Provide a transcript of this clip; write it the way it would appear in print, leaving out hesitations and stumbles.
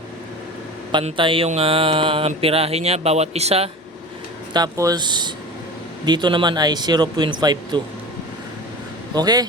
Pantay yung amperahe niya bawat isa. Tapos dito naman ay 0.52. Okay.